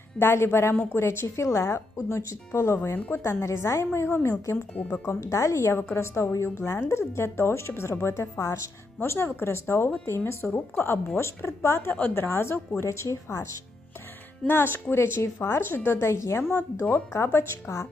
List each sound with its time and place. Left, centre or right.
0.2 s speech: left
4.7 s speech: left
5.0 s speech: left
10.4 s speech: left
10.8 s speech: left
11.9 s speech: left
14.4 s speech: left